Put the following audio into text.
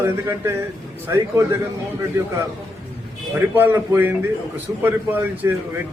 ఎందుకంటే సైకో జగన్మోహన్ రెడ్డి యొక్క పరిపాలన పోయింది. ఒక సుపరిపాలించే వ్యక్తి.